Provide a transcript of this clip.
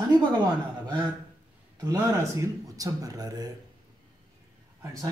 சனி பகவானானவர் துலா ராசியில் உச்சம் பெறாரு. அண்ட்.